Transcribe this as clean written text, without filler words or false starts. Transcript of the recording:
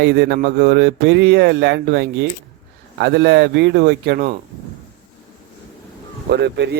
இது நமக்கு ஒரு பெரிய லேண்டு வாங்கி அதில் வீடு வைக்கணும், ஒரு பெரிய.